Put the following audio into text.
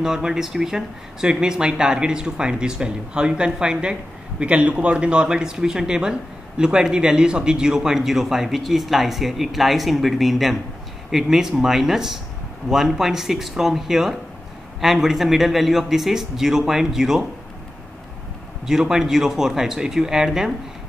Normal distribution. So it means my target is to find this value. How you can find that? We can look about the normal distribution table. Look at the values of the 0.05, which is lies here. It lies in between them. It means minus 1.6 from here, and what is the middle value of this is 0.045. So if you add them,